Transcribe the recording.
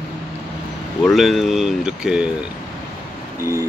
원래는 이렇게 이